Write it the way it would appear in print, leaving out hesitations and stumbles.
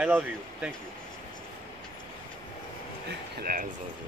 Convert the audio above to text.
I love you. Thank you.